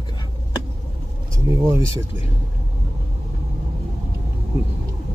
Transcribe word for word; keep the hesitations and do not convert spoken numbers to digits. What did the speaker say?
Co mi, vole, vysvětli. Hm.